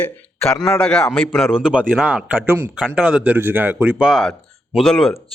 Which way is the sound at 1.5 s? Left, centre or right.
Centre.